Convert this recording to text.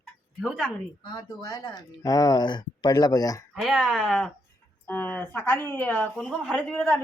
घेऊ चांगली. हा, धुवायला हवी. हा, पडला बघा. हया सकाळी कोण कोण हरत विरत.